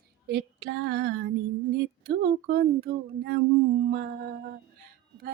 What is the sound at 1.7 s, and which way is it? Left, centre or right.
Speech, right.